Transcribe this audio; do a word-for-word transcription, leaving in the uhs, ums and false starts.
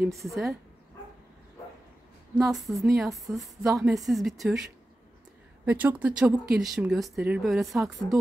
Size. Nazsız, niyazsız, zahmetsiz bir tür. Ve çok da çabuk gelişim gösterir. Böyle saksı.